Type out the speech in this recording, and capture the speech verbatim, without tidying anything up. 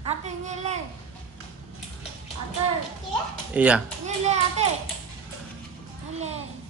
Ate, nyele. Ate. Iya. Nyele, ate. Nyele.